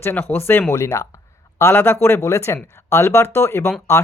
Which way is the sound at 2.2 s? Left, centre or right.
Left.